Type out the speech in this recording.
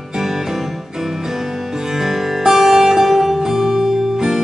(no speech)